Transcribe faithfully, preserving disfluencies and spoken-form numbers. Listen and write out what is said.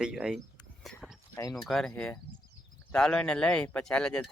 એનું ઘર છે. ચાલો એને લઈ પછી હાલે.